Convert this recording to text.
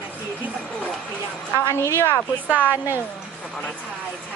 เอาอันนี้ดีกว่าพุทราหนึ่ง เอานะ